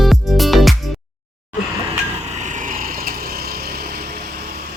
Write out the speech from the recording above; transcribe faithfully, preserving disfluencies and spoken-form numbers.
(no speech)